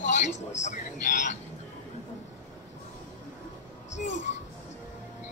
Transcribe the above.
No, you're not.